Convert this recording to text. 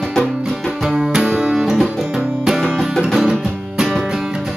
(no speech)